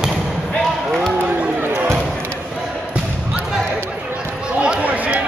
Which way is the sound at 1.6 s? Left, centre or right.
Right.